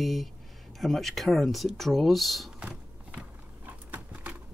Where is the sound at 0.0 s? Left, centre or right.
Centre.